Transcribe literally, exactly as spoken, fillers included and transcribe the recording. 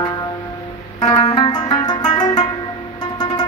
(no speech)